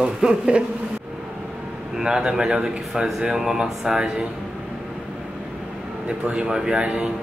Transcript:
Nada melhor do que fazer uma massagem depois de uma viagem.